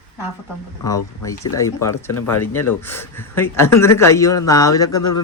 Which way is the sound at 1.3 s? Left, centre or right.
Left.